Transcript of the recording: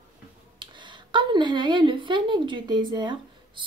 قالوا لنا هنايا le fennec du désert.